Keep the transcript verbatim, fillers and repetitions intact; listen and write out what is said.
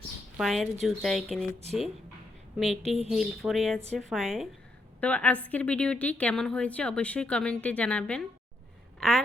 পায়ের জুতা এঁকে নিচ্ছি। মেয়েটি হিল পরে আছে পায়ে। তো আজকের ভিডিওটি কেমন হয়েছে অবশ্যই কমেন্টে জানাবেন। আর।